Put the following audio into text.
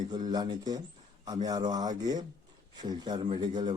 কল্যাণীকে আমি আরও আগে শিলচর মেডিকেলে।